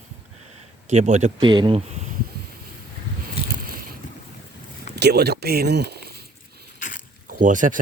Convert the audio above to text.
เก็บเอาจักเปหนึ่ง เก็บเอาจักเปหนึ่ง ขัวแซ่